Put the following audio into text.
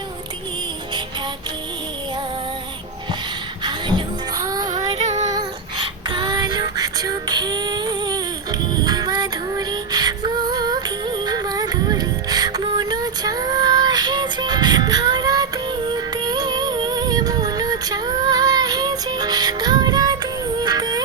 আরতি ডাকে আয়। আলো ভরা কালো চোখে কি মাধুরী গো, কি মাধুরী, মন চাহে যে ধরা দিতে, মন চাহে যে ধরা দিতে।